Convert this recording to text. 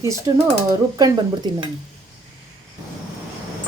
ಇಷ್ಟನ್ನು ರುಬ್ಕೊಂಡು ಬಂದ್ಬಿಡ್ತೀನಿ ನಾನು.